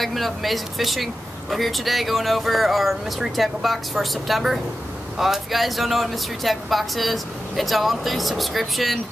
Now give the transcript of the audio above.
Segment of Amazing Fishing. We're here today going over our mystery tackle box for September. If you guys don't know what mystery tackle box is, it's a monthly subscription.